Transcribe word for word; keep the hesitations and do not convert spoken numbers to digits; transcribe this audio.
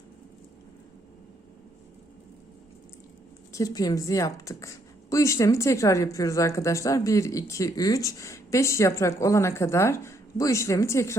Kirpiğimizi yaptık. Bu işlemi tekrar yapıyoruz arkadaşlar. bir, iki, üç, beş yaprak olana kadar bu işlemi tekrar